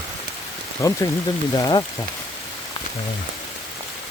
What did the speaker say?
엄청 힘듭니다. 자.